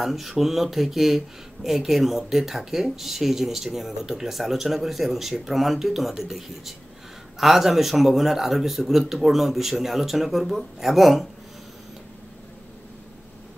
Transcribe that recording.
0 থেকে 1-এর মধ্যে থাকে, সেই জিনিসটা নিয়ে আমি গত ক্লাসে আলোচনা করেছি এবং সেই প্রমাণটি তোমাদের দেখিয়েছি। আজ আমি সম্ভাবনার আরও কিছু গুরুত্বপূর্ণ বিষয় নিয়ে আলোচনা করব এবং